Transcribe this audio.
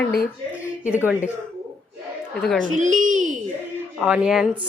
అండి. ఇదిగోండి ఇదిగోండి ఆనియన్స్.